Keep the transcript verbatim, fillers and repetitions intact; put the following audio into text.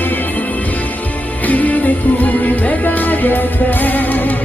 그대 꿈에 가게 돼.